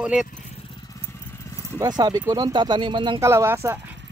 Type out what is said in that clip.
Ulit. Diba sabi ko noon, tataniman ng kalabasa.